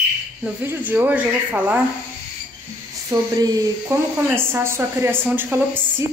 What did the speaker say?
No vídeo de hoje eu vou falar sobre como começar a sua criação de calopsita.